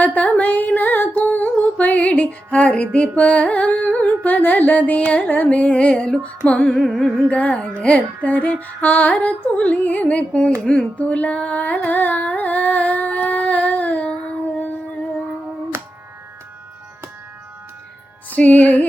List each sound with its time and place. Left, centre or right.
0.0 s music: left
6.7 s music: centre
7.3 s music: left
11.9 s humming: left
18.3 s music: left